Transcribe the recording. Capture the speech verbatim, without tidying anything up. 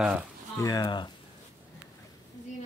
Yeah.